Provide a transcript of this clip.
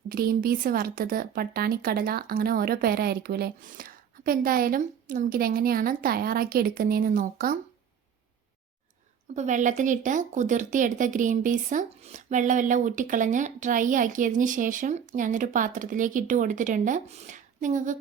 Green peas വറുത്തത്, പട്ടാണിക്കടല, അങ്ങനെ ഓരോ പേരായിരിക്കും അല്ലേ. അപ്പോൾ എന്തായാലും നമുക്കിതെങ്ങനെയാണ് തയ്യാറാക്കി എടുക്കുന്നതെന്ന് നോക്കാം. അപ്പോൾ വെള്ളത്തിലിട്ട് കുതിർത്തിയെടുത്ത ഗ്രീൻ പീസ് വെള്ളമെല്ലാം ഊറ്റിക്കളഞ്ഞ് ഡ്രൈ ആക്കിയതിന് ശേഷം ഞാനൊരു പാത്രത്തിലേക്ക് ഇട്ട് കൊടുത്തിട്ടുണ്ട്. നിങ്ങൾക്ക്